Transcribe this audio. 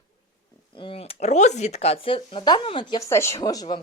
Розвідка, це на даний момент я все, що можу вам.